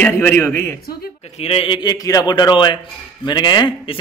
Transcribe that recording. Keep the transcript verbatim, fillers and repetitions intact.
हरी भरी हो गई है। खीरे एक एक खीरा वो डरो है, मैंने कहा।